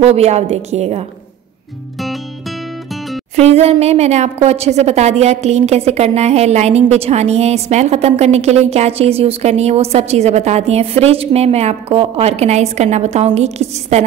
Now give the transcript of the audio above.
वो भी आप देखिएगा। फ्रीज़र में मैंने आपको अच्छे से बता दिया क्लीन कैसे करना है, लाइनिंग बिछानी है, स्मेल ख़त्म करने के लिए क्या चीज़ यूज़ करनी है, वो सब चीज़ें बता दी हैं। फ्रिज में मैं आपको ऑर्गेनाइज़ करना बताऊंगी किस तरह।